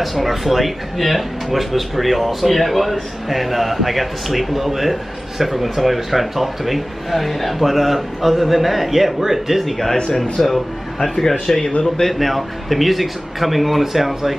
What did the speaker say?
On our flight. Yeah. Which was pretty awesome. Yeah, it was. And I got to sleep a little bit, except for when somebody was trying to talk to me. Oh, you know. But other than that, yeah, we're at Disney, guys, and so I figured I'd show you a little bit. Now, the music's coming on, it sounds like.